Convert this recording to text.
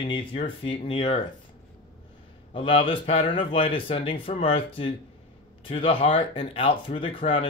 Beneath your feet in the earth. Allow this pattern of light ascending from earth to the heart and out through the crown.